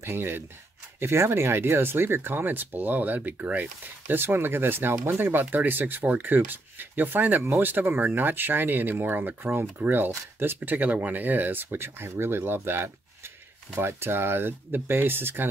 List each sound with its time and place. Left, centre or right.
0.0 s speech: right